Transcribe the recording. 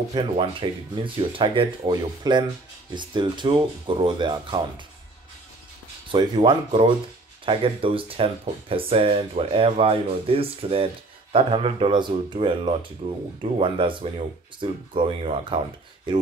Open one trade, it means your target or your plan is still to grow the account. So if you want growth, target those 10%, whatever, you know, this to that. That $100 will do a lot. It will do wonders when you're still growing your account. It will